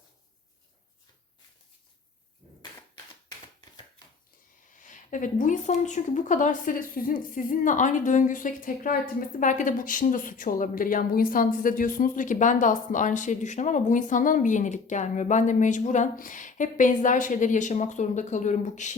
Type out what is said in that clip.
Evet, bu insanın çünkü bu kadar sizinle aynı döngüyü sürekli tekrar ettirmesi belki de bu kişinin de suçu olabilir. Yani bu insan size diyorsunuzdur ki ben de aslında aynı şeyi düşünüyorum ama bu insandan bir yenilik gelmiyor. Ben de mecburen hep benzer şeyleri yaşamak zorunda kalıyorum bu kişi.